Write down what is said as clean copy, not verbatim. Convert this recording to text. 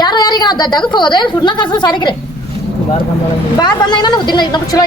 ಯಾರು ಯಾರಿಗೆ ದಗಕ್ ಹೋಗೋದು ಏನು ಹುಡ್ನ ಕಳ್ಸೋದು ಸಾರಿಗ್ರೆ. ಬಾರ್ ಬಂದಾಗ ನಮ್ಗೆ ದಿನ ನಮ್ಗೆ ಚಲೋ.